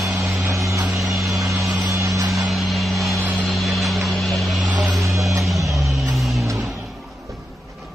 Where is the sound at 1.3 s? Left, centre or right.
Right.